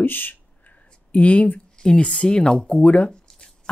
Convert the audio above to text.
E inicia, inaugura.